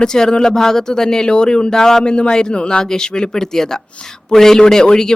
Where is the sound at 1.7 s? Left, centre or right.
Centre.